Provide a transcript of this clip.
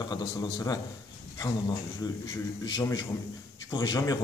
قدس الله سره, سبحان الله, jamais je pourrais jamais.